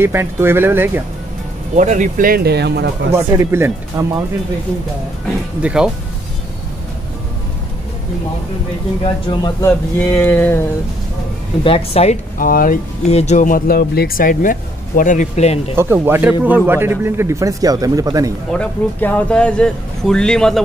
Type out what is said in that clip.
ये पैंट तो अवेलेबल है क्या? वाटर रिपेलेंट है हमारा पास। वाटर रिपेलेंट हाँ, माउंटेन ट्रेकिंग का है। दिखाओ। ये माउंटेन ट्रेकिंग का जो मतलब ये बैक साइड और ये जो मतलब लेग साइड में वाटर रिपेलेंट है। Okay, water proof और वाटर रिपेलेंट का डिफरेंस क्या होता है मुझे पता नहीं है। वाटर प्रूफ क्या होता है, जो फुल्ली मतलब।